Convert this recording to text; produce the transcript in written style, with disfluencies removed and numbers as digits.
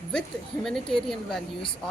With humanitarian values.